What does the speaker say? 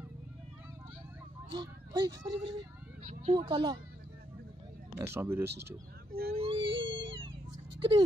भाई, वो काला। That's not be racist.